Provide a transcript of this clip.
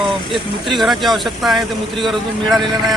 एक मुत्रीघराची आवश्यकता आहे, ते मुत्रीघर अजून मिळालेलं नाही.